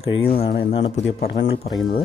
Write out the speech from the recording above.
കഴിയുന്നതാണ് എന്നാണ് പുതിയ പഠനങ്ങൾ പറയുന്നത്.